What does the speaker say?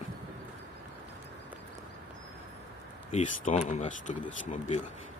Isto ono mesto gde smo bili.